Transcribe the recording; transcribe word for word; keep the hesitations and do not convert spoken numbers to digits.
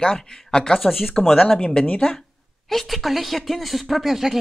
¿Acaso así es como dan la bienvenida? Este colegio tiene sus propias reglas.